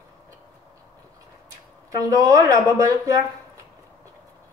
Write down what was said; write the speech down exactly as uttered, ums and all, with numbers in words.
Tang doon, babalik ya.